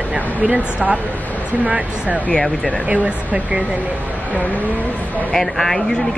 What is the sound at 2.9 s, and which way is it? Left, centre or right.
Speech, right.